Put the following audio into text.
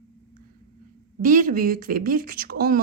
Bir büyük ve bir küçük olmak